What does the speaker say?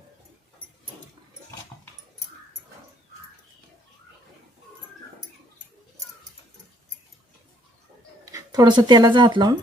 थोडंसं तेलाचा हात लावून.